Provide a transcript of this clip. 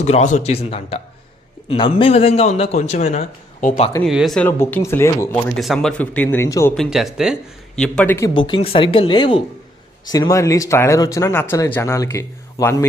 Gross వచ్చేసిందంట. నమ్మే విధంగా ఉందా కొంచెమైనా? ఓ పక్కన యూఎస్ఏలో బుకింగ్స్ లేవు. మొన్న December 15 నుంచి ఓపెన్ చేస్తే ఇప్పటికీ బుకింగ్స్ సరిగ్గా లేవు. Cinema release trailer వచ్చినా నచ్చలేదు జనాలకి. 1.